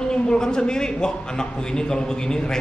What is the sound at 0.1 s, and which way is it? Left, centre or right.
A man's voice, centre.